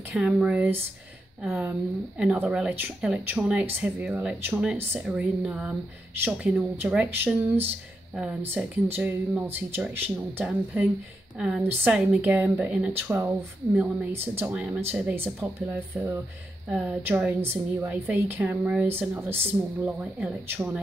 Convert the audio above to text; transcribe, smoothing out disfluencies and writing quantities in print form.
Cameras and other electronics, heavier electronics that are in shock in all directions, so it can do multi-directional damping. And the same again, but in a 12 millimeter diameter. These are popular for drones and UAV cameras and other small light electronics.